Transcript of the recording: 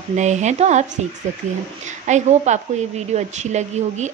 नए हैं तो आप सीख सकते हैं। I hope आपको ये वीडियो अच्छी लगी होगी।